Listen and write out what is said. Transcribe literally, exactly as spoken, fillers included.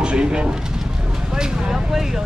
水一边。鲑鱼，鲑鱼。